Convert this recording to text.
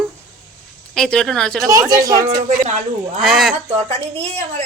এই তোর একটু নড়াচড়া কর। বড় বড় করে আলু, হ্যাঁ। আমার তরকারি দিয়ে আমার।